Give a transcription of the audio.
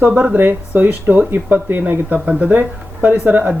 So ಬರೆದ್ರೆ, so ಇಷ್ಟು 20 ಏನಾಗಿತ್ತಪ್ಪ ಅಂತಂದ್ರೆ ಪರಿಸರ.